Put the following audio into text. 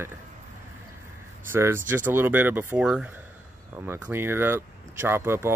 So it's just a little bit of before. I'm gonna clean it up, chop up all.